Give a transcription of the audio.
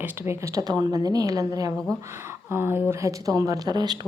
ಎಷ್ಟು ಬೇಕಷ್ಟು ತೊಗೊಂಡು ಬಂದೀನಿ. ಇಲ್ಲಾಂದರೆ ಯಾವಾಗೂ ಇವ್ರು ಹೆಚ್ಚು ತೊಗೊಂಬರ್ತಾರೆ.